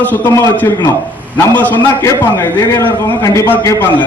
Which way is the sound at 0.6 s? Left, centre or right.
Left.